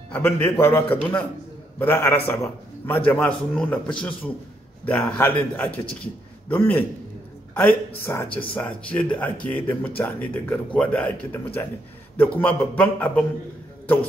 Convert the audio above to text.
Abin da ya faru a Kaduna ba za a rasa ba, ma jama'a sun nuna fushinsu da halin da ake ciki. Don me? Ai sace-sace da ake da mutane da garkuwa da ake da mutane da kuma babban abin.